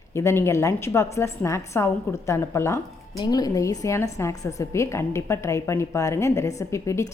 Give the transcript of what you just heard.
இதை நீங்கள் லஞ்ச் பாக்ஸில் ஸ்நாக்ஸாகவும் கொடுத்து அனுப்பலாம். நீங்களும் இந்த ஈஸியான ஸ்நாக்ஸ் ரெசிபியை கண்டிப்பாக ட்ரை பண்ணி பாருங்கள். இந்த ரெசிபி பிடிச்ச